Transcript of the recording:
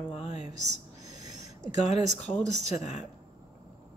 Lives. God has called us to that.